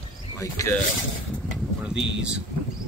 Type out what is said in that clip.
Like one of these.